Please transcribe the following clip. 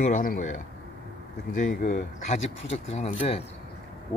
하는 거예요. 굉장히 그 가지 프로젝트를 하는데.